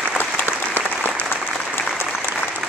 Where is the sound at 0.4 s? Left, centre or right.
Left.